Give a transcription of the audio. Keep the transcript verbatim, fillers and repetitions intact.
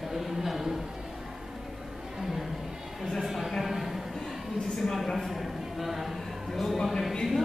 Cabe ninguna duda. Muy bien. Pues ya está, Carmen. Muchísimas gracias. Nada. Yo cuando pido.